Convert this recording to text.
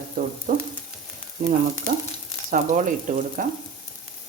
കൊടുത്തു. ഇനി നമുക്ക് സബോള ഇട്ട് കൊടുക്കാം.